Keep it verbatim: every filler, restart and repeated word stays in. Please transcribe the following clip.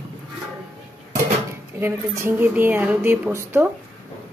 এখানে ঝিঙে দিয়ে আলু দিয়ে পোস্ত।